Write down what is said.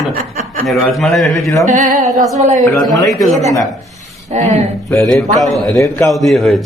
রসমালাই ভেবেছিলাম। হ্যাঁ, রসমালাই। রসমালাই তো না। হ্যাঁ। রেড কাউ দিয়ে হয়েছে।